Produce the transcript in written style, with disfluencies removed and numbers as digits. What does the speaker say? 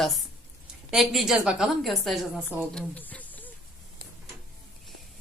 Bekleyeceğiz bakalım. Göstereceğiz nasıl olduğunu.